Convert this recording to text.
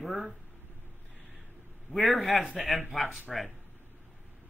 Where has the Mpox spread?